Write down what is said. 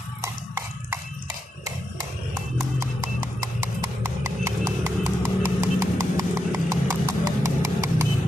(no speech)